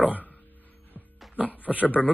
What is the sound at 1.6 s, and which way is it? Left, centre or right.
Speech, right.